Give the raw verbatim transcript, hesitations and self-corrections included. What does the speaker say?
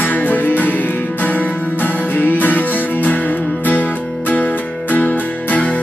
the way they seem.